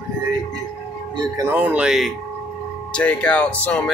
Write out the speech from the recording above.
You can only take out so